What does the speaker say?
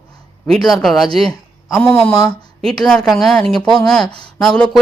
வீட்டில் தான் இருக்கா ராஜு? ஆமாம் மாமா, வீட்டில் தான் இருக்காங்க, நீங்கள் போங்க, நான் உள்ள.